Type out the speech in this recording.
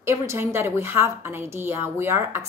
Every time that we have an idea, we are